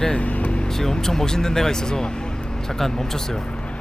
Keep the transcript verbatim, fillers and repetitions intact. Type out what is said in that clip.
지금 엄청 멋있는 데가 있어서 잠깐 멈췄어요.